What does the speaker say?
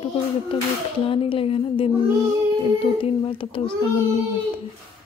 तो कभी जब तक वो खिला नहीं लेगा ना दिन में 2-3 बार, तब तक उसका मन नहीं भरता है।